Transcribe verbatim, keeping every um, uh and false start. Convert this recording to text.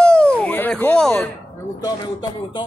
¡Uh! Bien, mejor. Bien, bien. Me gustó, me gustó, me gustó.